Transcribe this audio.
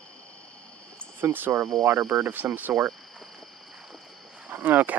Some sort of water bird of some sort. Okay.